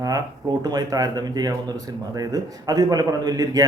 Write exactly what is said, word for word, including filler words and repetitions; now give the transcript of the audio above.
ആ പ്ലോട്ടുമായി താരതമ്യം ചെയ്യാവുന്ന ഒരു സിനിമ. അതായത് അതേപോലെ പറയുന്ന വലിയൊരു.